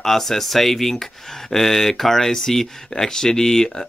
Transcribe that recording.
as a saving currency. Actually,